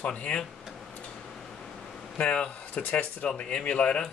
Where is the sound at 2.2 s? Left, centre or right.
Left.